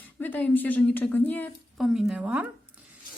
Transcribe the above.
Wydaje mi się, że niczego nie pominęłam.